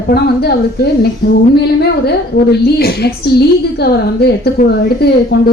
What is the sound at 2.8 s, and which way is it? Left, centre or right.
Speech, left.